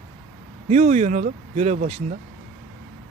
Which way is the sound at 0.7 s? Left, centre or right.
Centre.